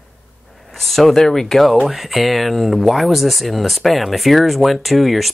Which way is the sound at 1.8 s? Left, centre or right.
Centre.